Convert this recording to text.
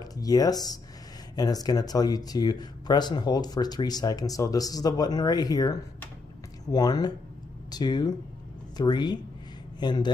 Yes, and it's going to tell you to press and hold for 3 seconds. So this is the button right here. 1, 2, 3, and then